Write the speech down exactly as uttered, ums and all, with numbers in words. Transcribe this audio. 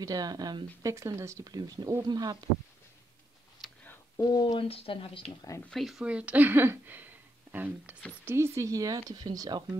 Wieder ähm, wechseln, dass ich die Blümchen oben habe. Und dann habe ich noch ein Favorite. ähm, das ist diese hier, die finde ich auch.